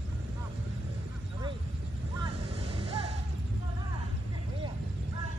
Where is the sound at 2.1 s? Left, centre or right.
Centre.